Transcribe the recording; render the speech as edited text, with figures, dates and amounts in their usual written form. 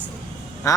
Ha?